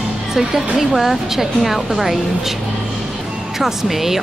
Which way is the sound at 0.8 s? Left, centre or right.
Centre.